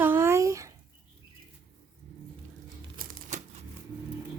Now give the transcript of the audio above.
Shy.